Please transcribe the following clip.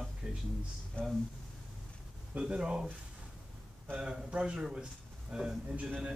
Applications with a bit of a browser with an engine in it.